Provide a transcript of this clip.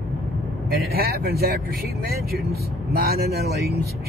And it happens after she mentions mine and Aline's